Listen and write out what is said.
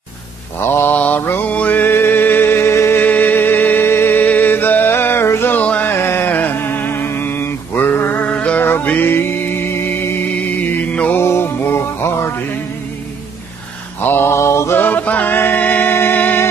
Far away, there's a land where there'll be no more heartache, all the pain.